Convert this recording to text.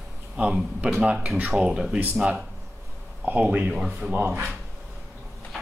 But not controlled, at least not wholly or for long.